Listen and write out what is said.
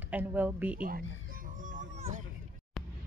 And well-being.